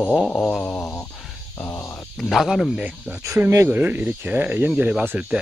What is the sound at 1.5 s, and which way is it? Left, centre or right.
Speech, left.